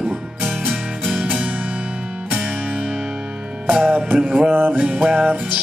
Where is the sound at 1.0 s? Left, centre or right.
Right.